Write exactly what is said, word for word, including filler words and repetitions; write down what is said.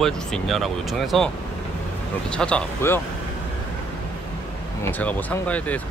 해줄 수 있냐라고 요청해서 이렇게 찾아왔고요. 음, 제가 뭐 상가에 대해서.